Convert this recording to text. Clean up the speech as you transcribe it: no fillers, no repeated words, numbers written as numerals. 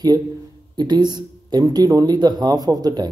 Here it is emptied only the half of the tank.